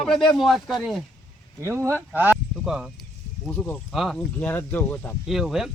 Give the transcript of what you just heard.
આપણે બે મોજ કરીએ. એવું હે? હા. શું કહો? હું શું કહું? હા. હું ઘેર જ જઉં હતા. એવું એમ?